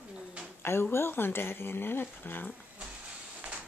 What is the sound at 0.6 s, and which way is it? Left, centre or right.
Speech, left.